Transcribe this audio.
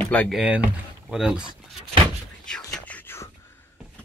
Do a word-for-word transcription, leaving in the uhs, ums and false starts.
Plug in. What else?